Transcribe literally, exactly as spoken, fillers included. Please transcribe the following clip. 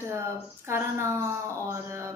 Karana or.